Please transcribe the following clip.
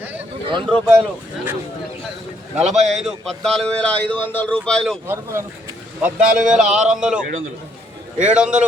2 రూపాయలు 45, 14,500 రూపాయలు, 14,600, 700.